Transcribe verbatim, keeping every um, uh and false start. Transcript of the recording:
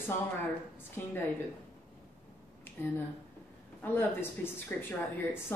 Songwriter is King David. And uh, I love this piece of scripture right here. It's